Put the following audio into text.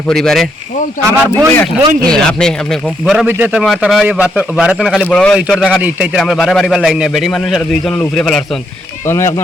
পরিবারে? আমার বোন। আপনি কম। ঘরের ভিতরে তোমার তারা এই বারাতে খালি বড় বড় ইটর দেখা দিয়ে ইটা ইটা আমরা বারে বাড়িবার লাইন নাই, বেটি মানুষ আর দুইজন উপরে ফেলারছন, অন্য একজন।